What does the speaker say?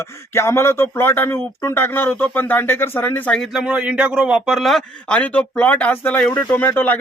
की आम्हाला तो प्लॉट आम्ही उपटून टाकणार होतो, पण दांडेकर सरांनी सांगितल्यामुळे इंडिया ग्रो वापरलं आणि तो प्लॉट आज त्याला एवढे टोमॅटो लागले.